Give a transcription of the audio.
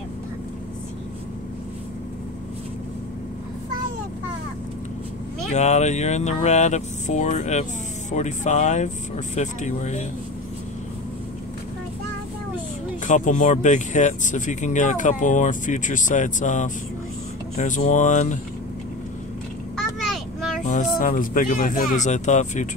Got it. You're in the red at 45 or 50, were you? Couple more big hits if you can get a couple more future sights off. There's one. All right, Marshall. Well, that's not as big of a hit as I thought future.